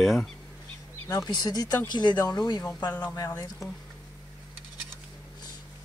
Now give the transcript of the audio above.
Hein. Non, puis il se dit tant qu'il est dans l'eau, ils vont pas l'emmerder trop.